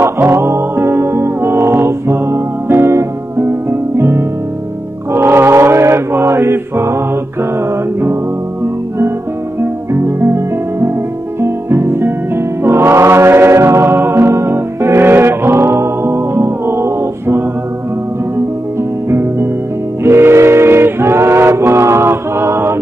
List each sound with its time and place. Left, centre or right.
0.0 s music: right
5.1 s chant: right
9.6 s music: right
20.0 s music: right